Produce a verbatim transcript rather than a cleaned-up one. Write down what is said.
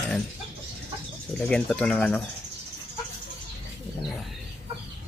Ayan. So lagyan pa to ng ano. Ayan.